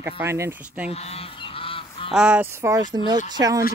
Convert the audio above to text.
I find interesting. As far as the milk challenge